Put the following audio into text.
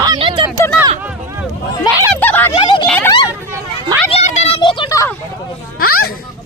నేను చెప్తున్నా, మేడంతో మాట్లాడలేదా? మాట్లాడుతున్నా మూకుండా. ఆ?